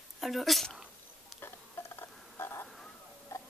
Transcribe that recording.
I don't.